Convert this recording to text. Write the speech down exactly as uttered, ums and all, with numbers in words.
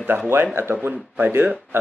Pengetahuan ataupun pada.